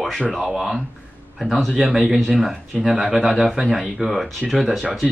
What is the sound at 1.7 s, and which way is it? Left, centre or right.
Speech, centre.